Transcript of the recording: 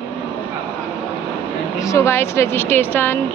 So guys, registration.